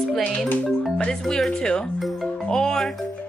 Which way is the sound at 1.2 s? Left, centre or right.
Centre.